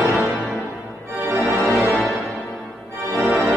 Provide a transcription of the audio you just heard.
(no speech)